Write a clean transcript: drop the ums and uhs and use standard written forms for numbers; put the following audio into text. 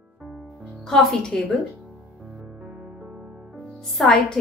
coffee table, side